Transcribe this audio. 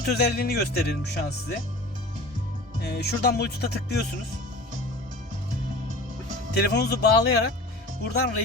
Özelliğini gösterelim şu an size. Şuradan Bluetooth'a tıklıyorsunuz. Telefonunuzu bağlayarak buradan.